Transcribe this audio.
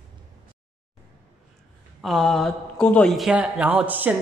工作一天，然后现。